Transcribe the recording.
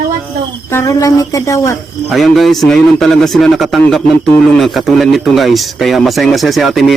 Karon lang mi kadawat. Ayan guys, ngayon lang talaga sila nakatanggap ng tulong na katulad nito guys. Kaya masayang masaya si Ate Mary.